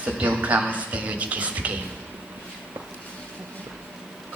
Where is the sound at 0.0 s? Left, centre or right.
Right.